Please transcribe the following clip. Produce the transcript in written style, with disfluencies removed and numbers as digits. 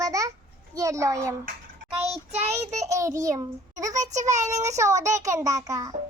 യെല്ലോയും. കഴിച്ചാ ഇത് എരിയും. ഇത് വെച്ച് വേണമെങ്കിൽ സോഡയൊക്കെ ഉണ്ടാക്കാം.